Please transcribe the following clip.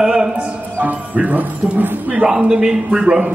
We run them in, we run them in, we run.